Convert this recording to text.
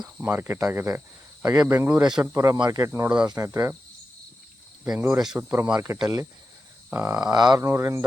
Market ಆಗಿದೆ. ಹಾಗೆ Bengaluru Yeshwanthpur market ನೋಡೋದ ಸ್ನೇಹಿತರೆ, ಬೆಂಗಳೂರು ಯಶವಂತಪುರ ಮಾರ್ಕೆಟಲ್ಲಿ 600ರಿಂದ.